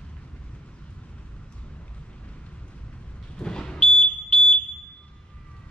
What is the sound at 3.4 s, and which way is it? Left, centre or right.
Smoke detector, centre.